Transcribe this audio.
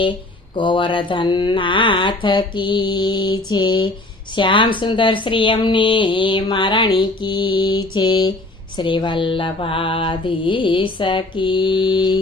ગોવર્ધનનાથ કી જય. શ્યામ સુંદર શ્રી યમુને મહારાણી કી જય. શ્રી વલ્લભાધીશ કી.